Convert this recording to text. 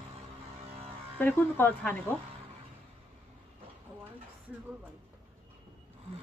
तैँले कुन colour छानेको? White, silver white.